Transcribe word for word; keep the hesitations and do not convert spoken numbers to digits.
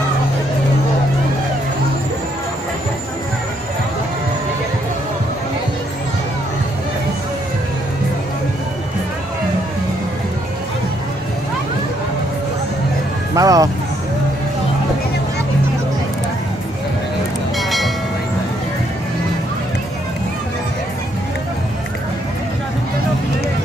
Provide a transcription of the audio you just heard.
Mama.